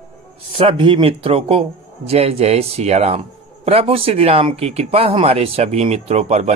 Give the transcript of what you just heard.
सभी मित्रों को जय जय सिया राम। प्रभु श्री राम की कृपा हमारे सभी मित्रों पर।